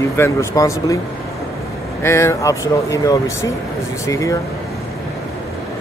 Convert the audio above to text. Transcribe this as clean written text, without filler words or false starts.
You vend responsibly. And optional email receipt, as you see here.